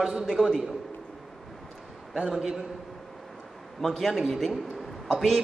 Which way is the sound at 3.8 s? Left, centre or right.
Centre.